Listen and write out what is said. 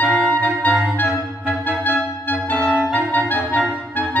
(no speech)